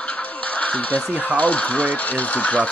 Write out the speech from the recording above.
So you can see how great is the graphics.